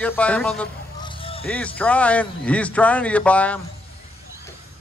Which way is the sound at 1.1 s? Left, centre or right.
Centre.